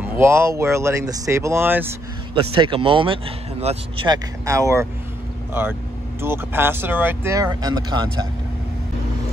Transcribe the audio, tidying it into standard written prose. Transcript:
While we're letting this stabilize, let's take a moment and let's check our dual capacitor right there and the contactor.